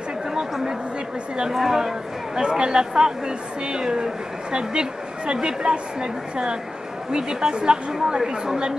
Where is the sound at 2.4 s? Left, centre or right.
Right.